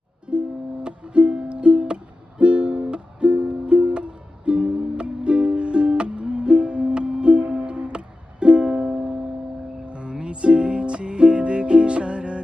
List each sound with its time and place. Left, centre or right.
0.3 s music: right